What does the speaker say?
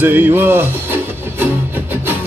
Eyvah.